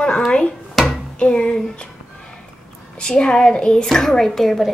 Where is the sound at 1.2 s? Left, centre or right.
Centre.